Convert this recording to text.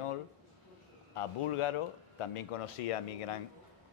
A búlgaro, también conocí a mi gran